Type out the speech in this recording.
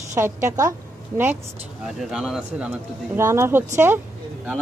60 টাকা। নেক্সট। আর রানার আছে, রানারটা দেখি। রানার হচ্ছে।